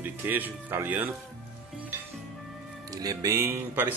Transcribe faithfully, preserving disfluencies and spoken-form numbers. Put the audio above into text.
De queijo italiano. Ele é bem parecido.